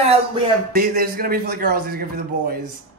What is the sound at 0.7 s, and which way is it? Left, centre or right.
A man's voice, right.